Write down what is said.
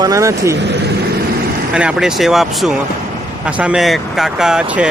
નથી અને આપણે સેવા આપશું. આ સામે કાકા છે.